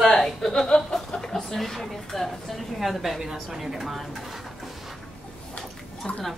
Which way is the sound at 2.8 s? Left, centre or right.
Centre.